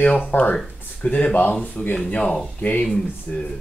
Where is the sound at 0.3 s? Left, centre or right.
Left.